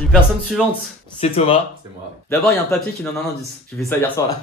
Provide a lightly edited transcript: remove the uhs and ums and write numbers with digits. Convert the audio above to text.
Personne suivante, c'est Thomas. C'est moi. D'abord, il y a un papier qui donne un indice. J'ai fait ça hier soir là.